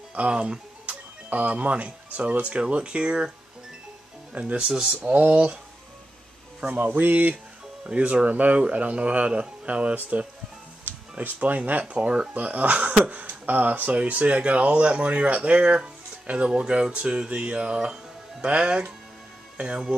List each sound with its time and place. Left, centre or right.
0.3 s speech: right
4.3 s speech: right
5.0 s speech: right
6.8 s speech: right
7.8 s speech: right
9.9 s speech: right
11.8 s speech: right
12.4 s speech: right